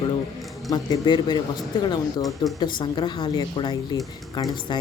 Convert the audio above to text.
ಮತ್ತು ಬೇರೆ ಬೇರೆ ವಸ್ತುಗಳ ಒಂದು ದೊಡ್ಡ ಸಂಗ್ರಹಾಲಯ ಕೂಡ ಇಲ್ಲಿ ಕಾಣಿಸ್ತಾ.